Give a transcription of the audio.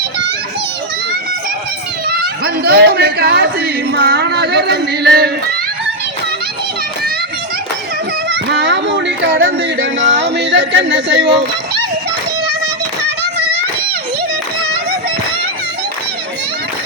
வந்தோமே காசி மாநகரனிலே. மாமுனி கடந்திட நாம் இதற்கென்ன செய்வோம்?